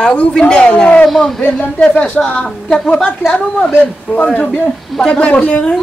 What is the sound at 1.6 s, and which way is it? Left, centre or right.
Speech, left.